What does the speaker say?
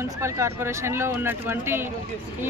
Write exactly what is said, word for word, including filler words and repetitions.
municipal కార్పొరేషన్లో ఉన్నటువంటి ఈ